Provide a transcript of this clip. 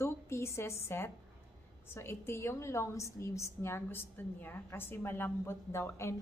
Two pieces set. So, ito yung long sleeves niya. Gusto niya kasi malambot daw and